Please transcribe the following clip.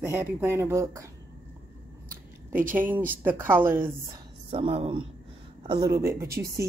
The Happy Planner book. They changed the colors, some of them, a little bit, but you see